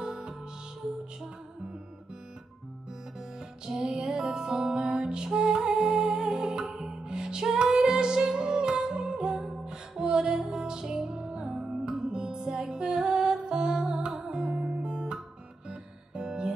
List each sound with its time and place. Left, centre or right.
0.0 s music: centre
3.3 s music: right